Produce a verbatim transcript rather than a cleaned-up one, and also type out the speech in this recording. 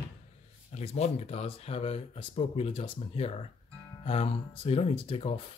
at least modern guitars, have a, a spoke wheel adjustment here. Um, so you don't need to take off.